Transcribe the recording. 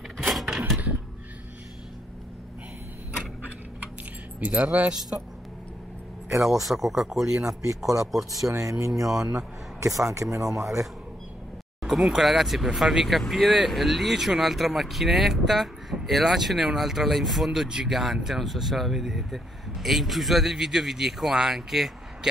Vi dà il resto. E la vostra Coca-Colina piccola porzione mignon, che fa anche meno male. Comunque ragazzi, per farvi capire, lì c'è un'altra macchinetta e là ce n'è un'altra là in fondo gigante, non so se la vedete. E in chiusura del video vi dico anche che